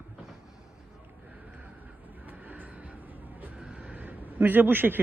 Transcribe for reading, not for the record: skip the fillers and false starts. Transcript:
Müze bu şekilde.